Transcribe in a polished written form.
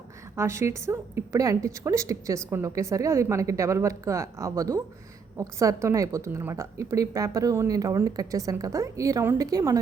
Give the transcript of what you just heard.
ఆ షీట్స్ ఇప్పుడే అంటించుకొని స్టిక్ చేసుకోండి ఒకేసారి. అది మనకి డబల్ వర్క్ అవ్వదు, ఒకసారితోనే అయిపోతుంది అనమాట. ఇప్పుడు ఈ పేపరు నేను రౌండ్ కట్ చేశాను కదా, ఈ రౌండ్కి మనం